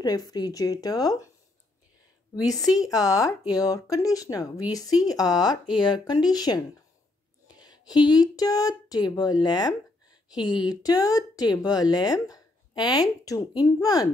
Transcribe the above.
Refrigerator. VCR air conditioner, VCR air condition. Heater table lamp, heater table lamp and 2 in 1.